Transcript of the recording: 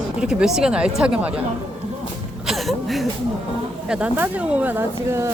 이렇게 몇 시간을 알차게 말이야. 야, 난 따지고 보면 나 지금.